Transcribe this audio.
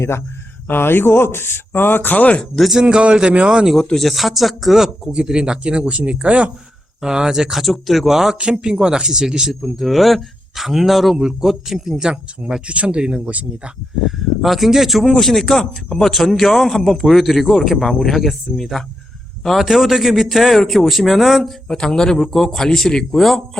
이곳 가을, 늦은 가을 되면 이곳도 이제 4자급 고기들이 낚이는 곳이니까요. 이제 가족들과 캠핑과 낚시 즐기실 분들 닭나루 물꽃 캠핑장 정말 추천드리는 곳입니다. 굉장히 좁은 곳이니까 한번 전경 한번 보여드리고 이렇게 마무리하겠습니다. 대호대교 밑에 이렇게 오시면은 닭나루 물꽃 관리실이 있고요.